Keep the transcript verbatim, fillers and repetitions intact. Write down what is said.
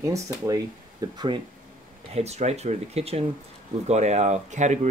Instantly, the print heads straight through to the kitchen. We've got our category.